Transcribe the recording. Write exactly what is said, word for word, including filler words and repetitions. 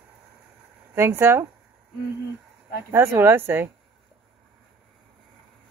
Think so? Mm-hmm. I can feel it. That's what I say.